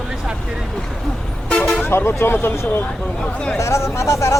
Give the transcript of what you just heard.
সর্বোচ্চ 39 পর্যন্ত। মাথা।